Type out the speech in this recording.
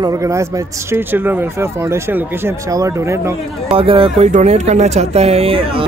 Organized by Street Children Welfare Foundation, location Peshawar, donate now. अगर कोई donate करना चाहता है।